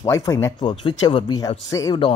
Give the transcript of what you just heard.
Wi-Fi networks, whichever we have saved on.